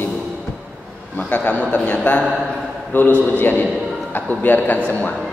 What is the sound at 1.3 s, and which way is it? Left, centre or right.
A man's voice, left.